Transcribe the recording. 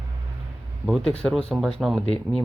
बहुतेक सर्व संभाषणामध्ये मी.